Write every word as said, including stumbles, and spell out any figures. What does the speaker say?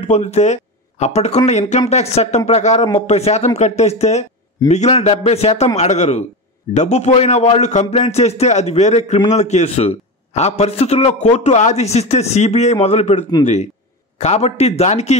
పొందితే అప్పటికున్న income tax చట్టం ప్రకారం ముప్పై శాతం కట్టేస్తే మిగిలిన డెబ్బై శాతం అడగరు. డబ్బు పోయిన వాళ్లు కంప్లైంట్ చేస్తే అది వేరే క్రిమినల్ కేసు. ఆ పరిస్థితుల్లో కోర్టు ఆదేశిస్తే సిబిఐ మొదలు పెడుతుంది. కాబట్టి దానికి